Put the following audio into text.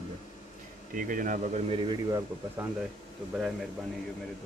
ठीक है जनाब, अगर मेरी वीडियो आपको पसंद आए तो बराए मेहरबानी जो मेरे।